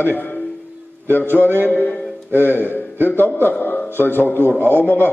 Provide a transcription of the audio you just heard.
Ani. Tiang chuanin thil tam tak sawi chho tur a awm anga.